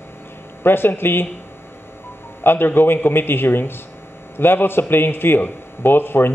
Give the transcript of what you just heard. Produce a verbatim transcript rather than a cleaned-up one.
Presently undergoing committee hearings, levels the playing field both for